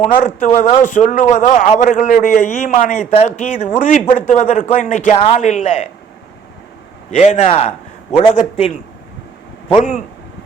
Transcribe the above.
உணர்த்துவதோ சொல்லுவதோ அவர்களுடைய ஈமானை தக்கீது உறுதிப்படுத்துவதற்கோ இன்னைக்கு ஆள் இல்லை. ஏன்னா உலகத்தின் பொன்